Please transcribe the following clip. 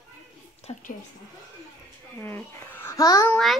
Talk to yourself. Oh,